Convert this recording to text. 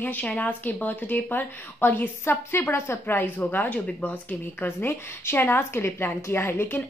हैं शहनाज के बर्थडे पर और ये सबसे बड़ा सरप्राइज होगा जो बिग बॉस के मेकर्स ने शहनाज के लिए प्लान किया है। लेकिन।